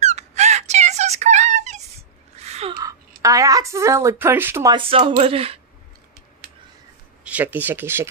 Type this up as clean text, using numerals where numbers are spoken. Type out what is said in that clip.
Jesus Christ! I accidentally punched myself with it. Shaky, shaky, shaky.